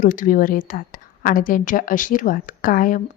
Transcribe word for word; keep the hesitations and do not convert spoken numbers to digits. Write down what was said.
पृथ्वीवर येतात आणि त्यांचे आशीर्वाद कायम.